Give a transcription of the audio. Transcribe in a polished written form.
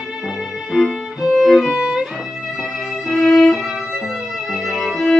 (no speech)